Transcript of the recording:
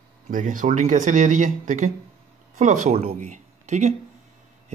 देखें सोल्डरिंग कैसे ले रही है, देखें full of sold होगी, ठीक है।